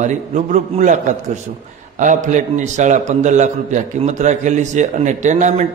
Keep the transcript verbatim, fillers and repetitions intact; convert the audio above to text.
મારી રૂબરૂ મુલાકાત કરશો. આ ફ્લેટની સાડા પંદર લાખ રૂપિયા કિંમત રાખેલી છે અને ટેનામેન્ટ.